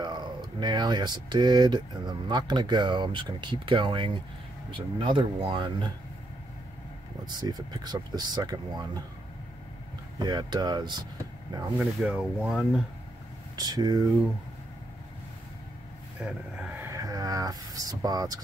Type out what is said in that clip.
Now, yes, it did. And I'm not going to go. I'm just going to keep going. There's another one. Let's see if it picks up this second one. Yeah, it does. Now I'm going to go 1, 2 and a half spots.